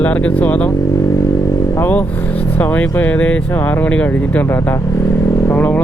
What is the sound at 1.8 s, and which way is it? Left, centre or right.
Speech, left.